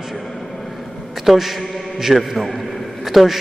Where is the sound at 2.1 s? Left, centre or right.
Centre.